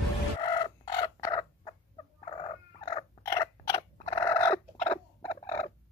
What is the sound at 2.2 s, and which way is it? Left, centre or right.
Purr, left.